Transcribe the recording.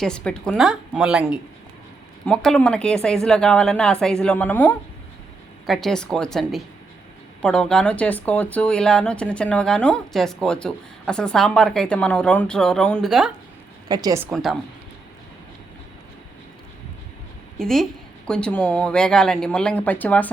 చేసి పెట్టుకున్న ముల్లంగి ముక్కలు మనకి ఏ సైజులో కావాలన్నా ఆ సైజులో మనము కట్ చేసుకోవచ్చండి. పొడవుగాను చేసుకోవచ్చు, ఇలాను చిన్న చిన్నగాను చేసుకోవచ్చు. అసలు సాంబార్కి అయితే మనం రౌండ్గా కట్ చేసుకుంటాము. ఇది కొంచెము వేగాలండి, ముల్లంగి పచ్చివాసన.